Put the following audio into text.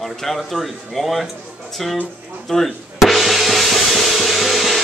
On the count of three. 1, 2, 3.